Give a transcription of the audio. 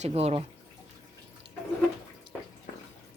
Siguro.